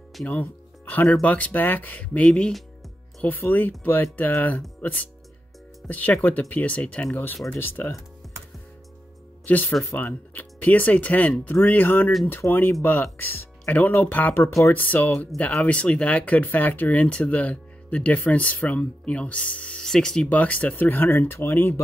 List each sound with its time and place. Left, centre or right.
0.2 s speech: left
3.3 s speech: left
9.5 s speech: left; by 20.2 s centre
20.2 s speech: left